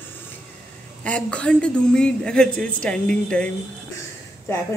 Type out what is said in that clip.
1 ঘন্টা 2 মিনিট দেখাচ্ছে standing time. তো এখন।